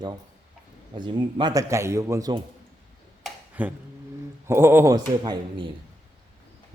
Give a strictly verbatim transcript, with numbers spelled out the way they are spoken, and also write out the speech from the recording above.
ดี๋ยว ว่าสิมาแต่ไกลอยู่เบิ่งทรง โอ้โหเสื้อไผ่นี่